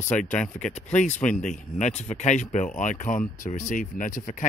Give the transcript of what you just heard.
Also, don't forget to please ring the notification bell icon to receive notifications.